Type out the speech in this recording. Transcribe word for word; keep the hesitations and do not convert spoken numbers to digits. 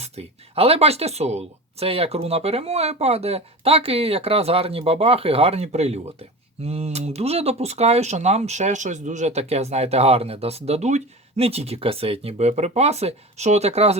Але бачите, соло. Це як руна перемоги падає, так і якраз гарні бабахи, гарні прильоти. М, Дуже допускаю, що нам ще щось дуже таке, знаєте, гарне дадуть, не тільки касетні боєприпаси, що от якраз.